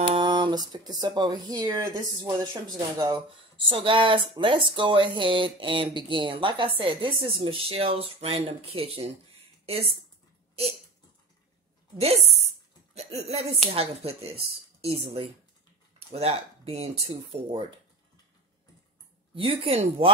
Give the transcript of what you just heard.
Let's pick this up over here. This is where the shrimp is going to go. So guys, let's go ahead and begin. Like I said, this is Michelle's Random Kitchen. Let me see how I can put this easily without being too forward. You can watch.